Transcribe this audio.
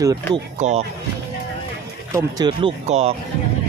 จืดลูกกอก ต้มจืดลูกกอก